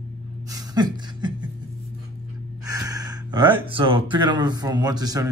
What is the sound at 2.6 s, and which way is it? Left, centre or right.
Speech, centre.